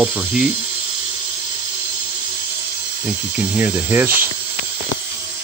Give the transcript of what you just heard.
For heat. I think you can hear the hiss.